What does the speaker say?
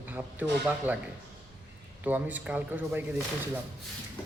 ভাবতে অবাক লাগে। তো আমি কালকে সবাইকে দেখিয়েছিলাম।